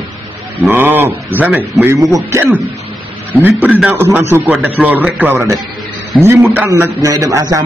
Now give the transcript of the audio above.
Non, jamais, mayu mu ko kenn. Li président Ousmane Sonko def, loolu rek la war a def. Ñii mu tànn nag ñooy dem assemblée.